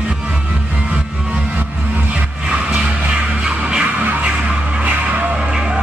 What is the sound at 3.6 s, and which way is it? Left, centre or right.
Skidding, right.